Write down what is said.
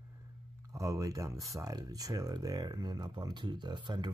All the way down the side of the trailer there, and then up onto the fender